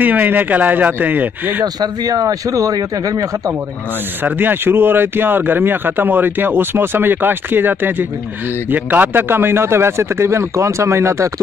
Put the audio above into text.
महीने कहलाए जाते हैं ये। ये जब सर्दियाँ शुरू हो रही होती हैं, गर्मियाँ ख़त्म हो रही हैं। सर्दियाँ शुरू हो रही थी और गर्मियाँ ख़त्म हो रही थी, उस मौसम में ये काश्त किए जाते हैं जी। ये कातक का महीना होता है। वैसे तकरीबन कौन सा महीना होता है?